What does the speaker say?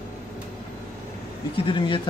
İki dilim yeter.